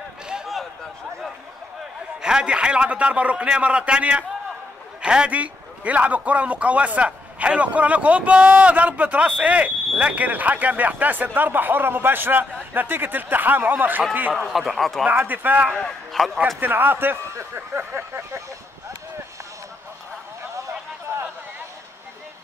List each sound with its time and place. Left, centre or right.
2.2 s a man's voice: centre
14.3 s speech: centre
15.0 s a man's voice: right
15.7 s speech: centre
16.5 s a man's voice: right
17.6 s a sound: right